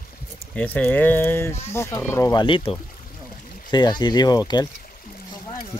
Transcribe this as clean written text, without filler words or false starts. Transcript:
Ese es robalito. Sí, así dijo aquel.